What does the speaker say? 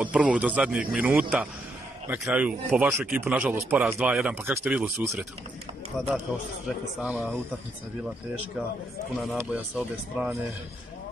Od prvog do zadnjeg minuta. Na kraju, po vašu ekipu, nažalost, poraz 2-1, pa kako ste vidjeli susret? Pa da, kao što ste rekli, sama utakmica je bila teška, puna naboja sa obe strane.